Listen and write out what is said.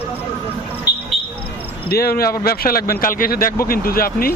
দিয়ে উনি আবার ব্যবসায় লাগবেন। কালকে এসে দেখবো কিন্তু যে আপনি।